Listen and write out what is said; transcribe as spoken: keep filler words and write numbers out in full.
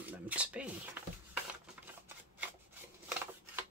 Them to be.